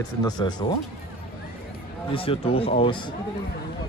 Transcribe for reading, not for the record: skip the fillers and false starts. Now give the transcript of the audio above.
Jetzt in der Saison ist hier durchaus.